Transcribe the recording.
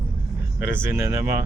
Резини нема.